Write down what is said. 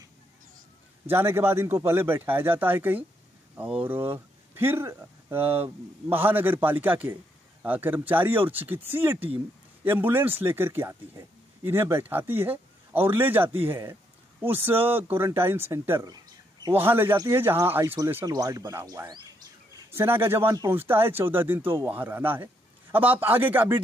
जाने के बाद इनको पहले बैठाया जाता है कहीं और फिर महानगर पालिका के कर्मचारी और चिकित्सीय टीम एम्बुलेंस लेकर के आती है, इन्हें बैठाती है और ले जाती है उस क्वारंटाइन सेंटर, वहां ले जाती है जहां आइसोलेशन वार्ड बना हुआ है। सेना का जवान पहुंचता है, 14 दिन तो वहां रहना है। अब आप आगे का वीडियो।